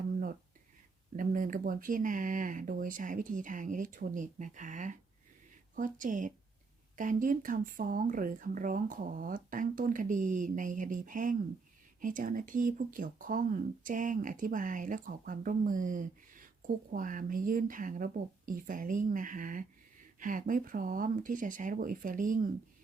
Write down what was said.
ำหนด ดำเนินกระบวนพิจารณาโดยใช้วิธีทางอิเล็กทรอนิกส์นะคะ ข้อ 7 การยื่นคำฟ้องหรือคำร้องขอตั้งต้นคดีในคดีแพ่ง ให้เจ้าหน้าที่ผู้เกี่ยวข้องแจ้งอธิบายและขอความร่วมมือ คู่ความให้ยื่นทางระบบ e-filing นะคะ หากไม่พร้อมที่จะใช้ระบบ e-filing